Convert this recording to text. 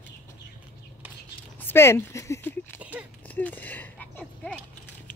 Spin. That is good.